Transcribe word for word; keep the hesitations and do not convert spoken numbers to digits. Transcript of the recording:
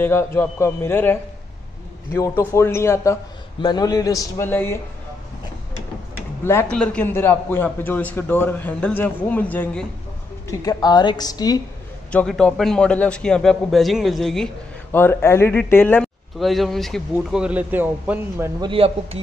जो आपका मिरर है ये ऑटो फोल्ड नहीं आता, मैनुअली एडजस्टेबल है। ये ब्लैक कलर के अंदर आपको यहाँ पे जो इसके डोर हैंडल्स हैं वो मिल जाएंगे, ठीक है। Are x T जो कि top and model है उसकी यहाँ पे आपको बैजिंग मिल जाएगी और L E D tail lamp. तो गाइस हम इसकी बूट को कर लेते हैं ओपन। मैनुअली आपको की।